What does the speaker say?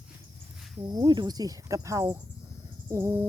โอ้ยดูสิกะเพรา โอ้